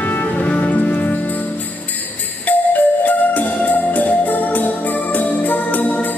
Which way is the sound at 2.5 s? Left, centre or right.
Left.